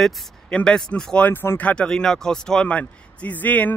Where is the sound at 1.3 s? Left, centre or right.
Left.